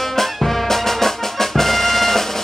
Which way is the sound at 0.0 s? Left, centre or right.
Centre.